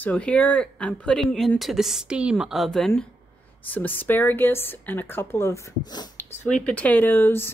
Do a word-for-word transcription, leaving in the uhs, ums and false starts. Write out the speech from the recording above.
So here I'm putting into the steam oven some asparagus and a couple of sweet potatoes.